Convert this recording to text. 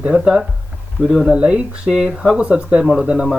ಹೇಳ್ತಾ, ವಿಡಿಯೋನ like, share ಹಾಗೂ ಸಬ್ಸ್ಕ್ರೈಬ್ ಮಾಡೋದನ್ನು.